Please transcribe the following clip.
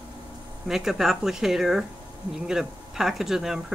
Makeup applicator. You can get a package of them.